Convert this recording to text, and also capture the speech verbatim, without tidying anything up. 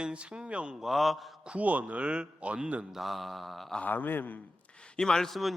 생명과 구원을 얻는다. 아멘. 이 말씀은.